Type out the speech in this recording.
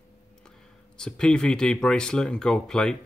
It's a PVD bracelet and gold plate.